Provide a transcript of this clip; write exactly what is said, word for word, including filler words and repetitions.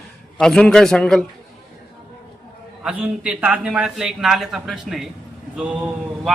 अजून काय सांगाल? अजून ते ताजनेमाळ्यातला एक नाल्याचा प्रश्न आहे जो.